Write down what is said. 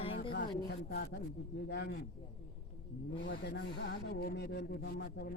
นาคา ติฏฐันตา สันติเกยัง มุนิวะจะนัง สาธะโว เม สุณันตุ ธัมมัสสะวะน